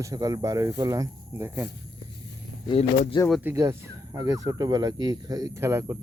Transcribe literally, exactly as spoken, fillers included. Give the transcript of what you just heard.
সকাল বারোই করলাম। দেখেন এই লজ্জাবতী গাছ, আগে ছোটবেলা কি খেলা করতাম।